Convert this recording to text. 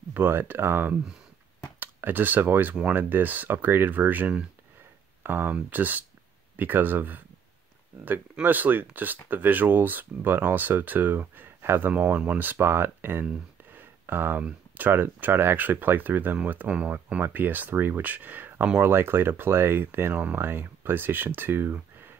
But I just have always wanted this upgraded version, just because of the mostly just the visuals, but also to have them all in one spot and try to actually play through them on my PS3, which I'm more likely to play than on my PlayStation 2.